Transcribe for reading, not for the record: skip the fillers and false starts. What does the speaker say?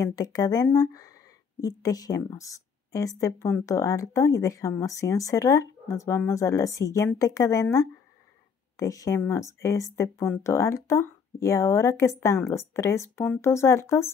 Siguiente cadena y tejemos este punto alto y dejamos sin cerrar. Nos vamos a la siguiente cadena, tejemos este punto alto y ahora que están los tres puntos altos.